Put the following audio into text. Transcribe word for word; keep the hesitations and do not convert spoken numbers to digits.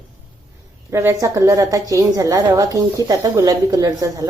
रव्याचा कलर आता चेंज झाला. रवा किंचित आता गुलाबी कलरचा झाला.